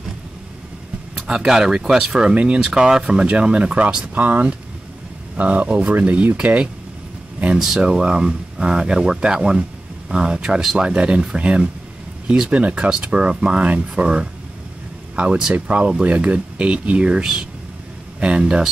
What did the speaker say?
I've got a request for a Minions car from a gentleman across the pond over in the UK, and so I got to work that one, try to slide that in for him. He's been a customer of mine for, I would say, probably a good 8 years, and